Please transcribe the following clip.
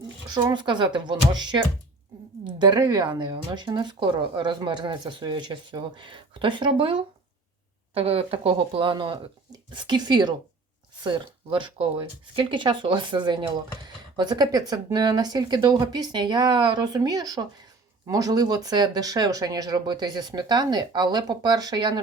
Що вам сказати, воно ще дерев'яне, воно ще не скоро розмерзнеться, судячи з цього. Хтось робив такого плану з кефіру сир вершковий? Скільки часу у вас це зайняло? Оце капець, це настільки довга пісня. Я розумію, що, можливо, це дешевше, ніж робити зі сметани, але, по-перше, я не